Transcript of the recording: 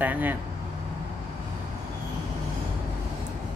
Sáng ha.